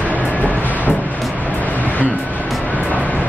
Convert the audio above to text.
うん。